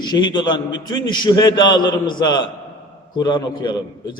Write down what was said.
Şehit olan bütün şühedalarımıza Kur'an okuyalım.